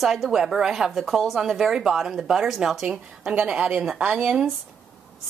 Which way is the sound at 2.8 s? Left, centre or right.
Centre.